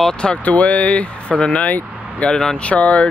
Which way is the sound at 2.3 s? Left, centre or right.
Centre.